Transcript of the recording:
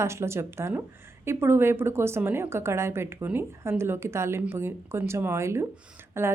లాస్ట్లో చెప్తాను. ఇప్పుడు వేపుడు కోసమని ఒక కడాయి పెట్టుకుని అందులోకి తాలింపు కొంచెం ఆయిల్, అలాగే.